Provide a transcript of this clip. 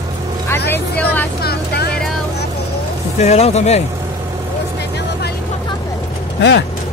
Às vezes eu ajudo no terreirão. No terreirão também? Hoje mesmo ela vai limpar o café. É?